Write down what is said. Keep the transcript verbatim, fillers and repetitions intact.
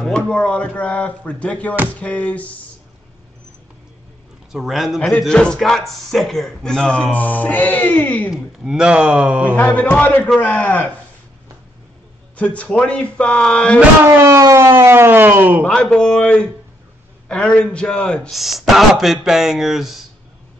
One more autograph. Ridiculous case. It's a random to do. And it just got sicker. This No. is insane. No. We have an autograph to twenty-five. No. My boy, Aaron Judge. Stop it, bangers.